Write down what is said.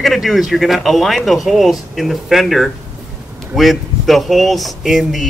You're going to do is you're going to align the holes in the fender with the holes in the